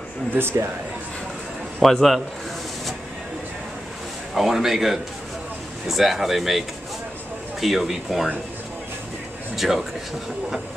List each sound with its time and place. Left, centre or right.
0.3 s speech: right
1.8 s speech: centre
4.3 s speech: centre
7.6 s speech: centre
9.6 s speech: centre